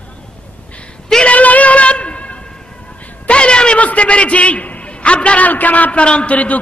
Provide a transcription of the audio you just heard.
দিনের নবী বলেন, তাইলে আমি বুঝতে পেরেছি আপনার আলকামা আপনার অন্তরে দুঃখ।